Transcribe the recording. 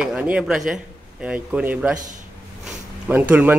Ni airbrush eh. Ya, Eco ni airbrush. Mantul.